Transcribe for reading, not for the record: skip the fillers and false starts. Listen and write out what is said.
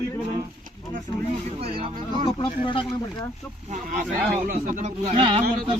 कपडा पुरा टाकला.